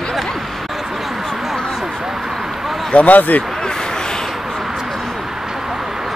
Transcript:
גמזי.